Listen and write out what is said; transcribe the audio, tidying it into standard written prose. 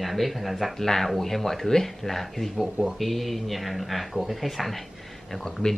Nhà bếp hay là giặt là ủi hay mọi thứ ấy, là cái dịch vụ của cái nhà hàng, của cái khách sạn này. Còn bên.